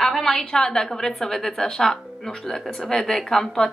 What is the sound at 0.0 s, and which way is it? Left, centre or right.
A woman's voice, centre.